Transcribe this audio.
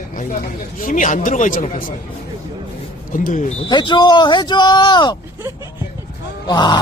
아니, 힘이 안 들어가 있잖아, 벌써. 건들. 해줘, 해줘! 와.